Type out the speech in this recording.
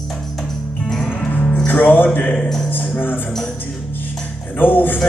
The crawdads and run from the ditch, an old.